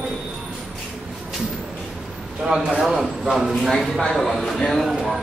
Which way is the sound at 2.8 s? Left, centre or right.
Centre.